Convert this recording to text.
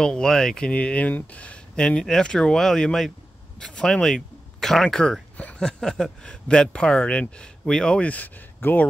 Like, and after a while you might finally conquer that part. And we always go.